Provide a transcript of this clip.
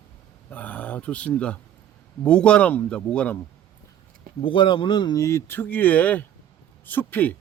아, 좋습니다. 모과나무입니다. 모과나무. 모과나무는 이 특유의 숲이.